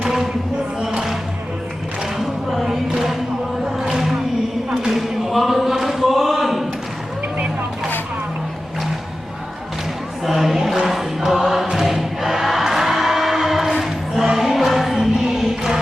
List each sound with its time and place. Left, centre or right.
0.0 s a sound: centre
2.5 s music: centre
3.7 s a sound: centre
10.2 s chant: centre
11.7 s choir: centre
14.3 s music: centre